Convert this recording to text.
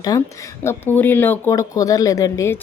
ఇంకా పూరీలో కూడా కుదరలేదండి.